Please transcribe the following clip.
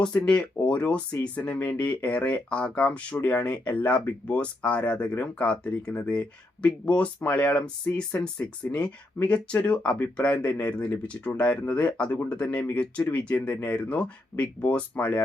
ബോസിന്റെ ഓരോ സീസണും വേണ്ടി ഏറെ ആകാംക്ഷയോടെയാണ് എല്ലാ ബിഗ് ബോസ് ആരാധകരും കാത്തിരിക്കുന്നത്. Big boss Malayalam season 6-ന് മികച്ചൊരു അഭിപ്രായം തന്നെയായിരുന്നു ലഭിച്ചിട്ടുണ്ടായിരുന്നത്. അതുകൊണ്ട് തന്നെ മികച്ചൊരു വിജയം തന്നെയായിരുന്നു ബിഗ് ബോസ് മലയാളം.